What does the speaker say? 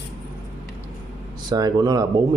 Size của nó là 40.